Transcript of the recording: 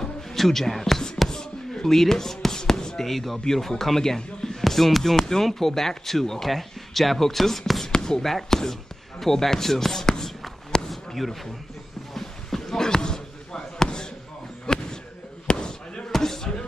Two jabs. Lead it. There you go. Beautiful. Come again. Doom, doom, doom. Pull back, two, okay? Jab, hook, two. Pull back, two. Pull back, two. Beautiful.